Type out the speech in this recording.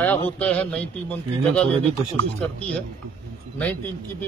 होता है, नई टीम उनकी जगह लेने की कोशिश करती है। नई टीम की भी।